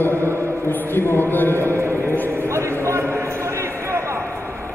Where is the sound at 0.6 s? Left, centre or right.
Left.